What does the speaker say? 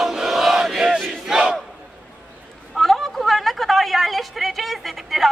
Anaokullarına kadar yerleştireceğiz dedikleri.